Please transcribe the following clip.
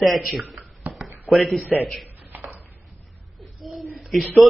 7, 47. Estou